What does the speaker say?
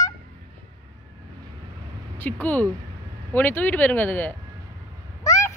சிக்கு உன்னை தூக்கிட்டு போயிருங்க அதுக்கு.